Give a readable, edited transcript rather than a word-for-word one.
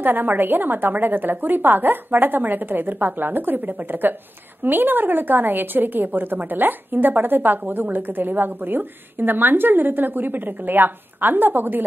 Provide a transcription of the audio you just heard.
கனமழையை நம்ம தமிழகத்துல, குறிப்பாக வட தமிழகத்துல எதிர்பார்க்கலாம்னு குறிப்பிடப்பட்டிருக்கு. மீனவர்களுக்கான எச்சரிக்கையை பொறுத்த மட்டும் இந்த படத்தை பார்க்கும்போது உங்களுக்கு தெளிவாக புரியும். இந்த மஞ்சள் நிறத்துல குறிப்பிட்டிருக்கு இல்லையா, அந்த பகுதியில